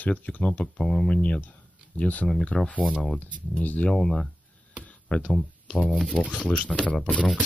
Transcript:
Подсветки кнопок, по-моему, нет. Единственное, микрофона вот не сделано. Поэтому, по-моему, плохо слышно, когда по громкости.